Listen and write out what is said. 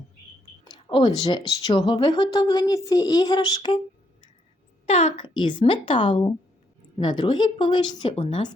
Отже, з чого виготовлені ці іграшки? Так, із металу. На другій поличці у нас